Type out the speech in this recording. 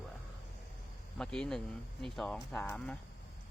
เมื่อกี้หนึ่งนี่สองสามนะ